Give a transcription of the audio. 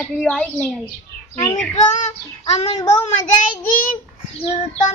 ચકલીઓ આવી કે નહીં આવી? આ મિત્રો, અમને બહુ મજા આવી ગઈ.